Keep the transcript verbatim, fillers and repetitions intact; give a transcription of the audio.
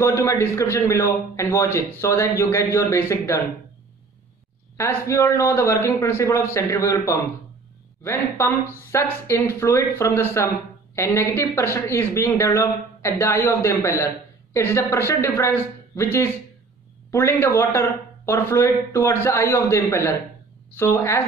Go to my description below and watch it so that you get your basic done. As we all know the working principle of centrifugal pump. When pump sucks in fluid from the sump, a negative pressure is being developed at the eye of the impeller. It's the pressure difference which is pulling the water or fluid towards the eye of the impeller. So as